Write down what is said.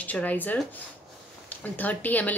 Moisturiser 30 ml।